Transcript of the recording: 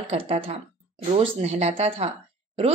करता था, रोज नहलाता था। रोज।